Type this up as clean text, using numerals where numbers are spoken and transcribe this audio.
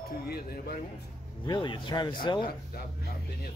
2 years, anybody wants it. Really? You're trying to sell it? I've been here.